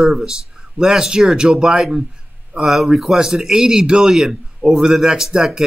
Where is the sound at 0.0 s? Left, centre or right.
Centre.